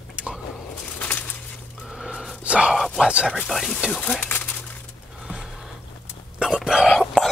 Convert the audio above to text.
So, what's everybody doing? Hope all